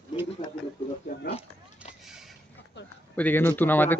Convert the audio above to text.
ওইদিকে নতুন আমাদের।